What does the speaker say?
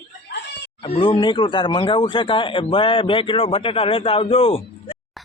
Bloom નીકળું, તારે મંગાવવું છે કાંઈ? 2 કિલો બટાટા લેતા આવજો.